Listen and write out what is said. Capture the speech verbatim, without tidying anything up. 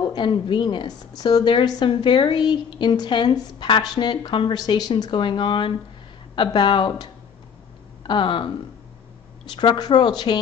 And Venus. So there's some very intense, passionate conversations going on about um, structural change.